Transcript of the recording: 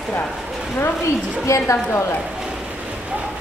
No widzisz, pięta w dole.